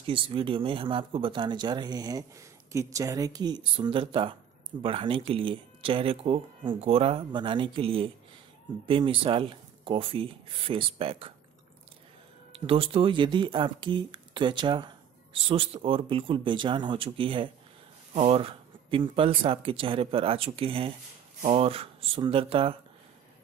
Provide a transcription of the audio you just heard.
की इस वीडियो में हम आपको बताने जा रहे हैं कि चेहरे की सुंदरता बढ़ाने के लिए, चेहरे को गोरा बनाने के लिए बेमिसाल coffee face pack. दोस्तों, यदि आपकी त्वचा सुस्त और बिल्कुल बेजान हो चुकी है और पिंपल्स आपके चेहरे पर आ चुके हैं और सुंदरता